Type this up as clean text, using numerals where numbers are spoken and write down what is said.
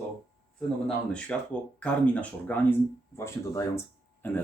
To fenomenalne światło karmi nasz organizm, właśnie dodając energii.